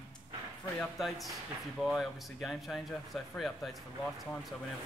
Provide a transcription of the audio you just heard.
Free updates if you buy, obviously, Gamechanger. So free updates for lifetime, so whenever